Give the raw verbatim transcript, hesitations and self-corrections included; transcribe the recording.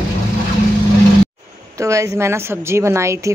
तो गाइस मैं ना सब्जी बनाई थी।